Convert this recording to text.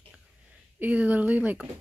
It is literally like